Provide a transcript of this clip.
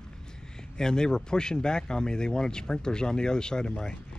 And they were pushing back on me. They wanted sprinklers on the other side of my